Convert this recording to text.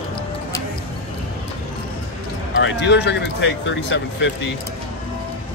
All right, dealers are going to take 37.50.